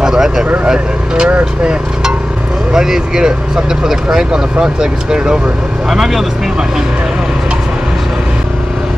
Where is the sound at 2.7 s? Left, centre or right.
Centre.